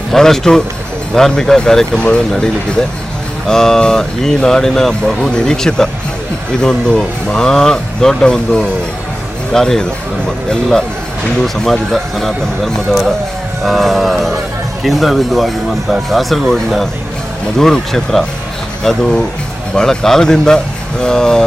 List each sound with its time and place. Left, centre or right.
0.1 s speech: centre
3.4 s speech: centre